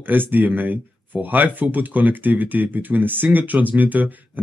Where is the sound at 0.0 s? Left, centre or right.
Right.